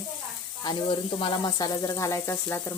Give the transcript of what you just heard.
आणि वरून तुम्हाला मसाला जर घालायचा असला तर.